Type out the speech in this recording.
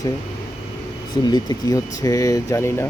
চুল্লিতে কি হচ্ছে জানি না।